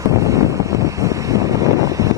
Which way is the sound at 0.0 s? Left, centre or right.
Right.